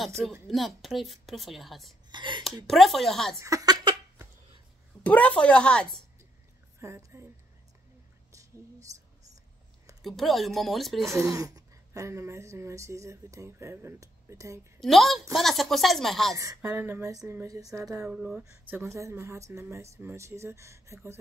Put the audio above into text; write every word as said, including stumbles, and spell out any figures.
Pray, now pray, pray for your heart. Pray for your heart. Pray for your heart. Father, in the mighty name of Jesus. You pray or your mama, Holy Spirit is telling you. Father, in the mighty name of Jesus, we thank you for everything. We thank you. No, Father, circumcise my heart. Father, in the mighty name of Jesus, Father, O Lord, circumcise my heart in the mighty name of Jesus. Circumcise.